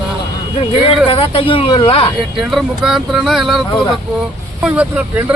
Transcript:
ಇದನ್ನ ಕದ ತೆಗಿಯಂಗಿಲ್ಲ. ಟೆಂಡರ್ ಮುಖಾಂತರನ ಎಲ್ಲಾರು ತಗೋಬೇಕು. ಇವತ್ತು ಟೆಂಡರ್.